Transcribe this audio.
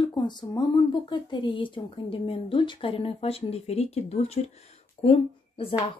Îl consumăm în bucătărie. Este un condiment dulce care noi facem diferite dulciuri cu zahăr.